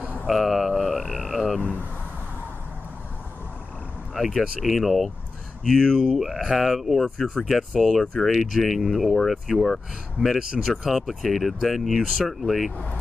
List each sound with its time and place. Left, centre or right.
0.3 s mantra: centre
1.6 s speech: left
4.1 s speech: centre
5.7 s speech: centre
6.1 s speech: centre